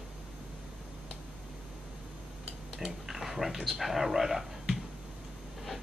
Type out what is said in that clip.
And crank its power right up.